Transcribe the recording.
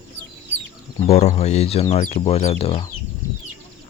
বড় হয়, এই জন্য আর কি ব্রয়লার দেওয়া।